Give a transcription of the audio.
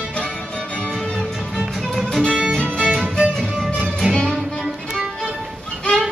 (no speech)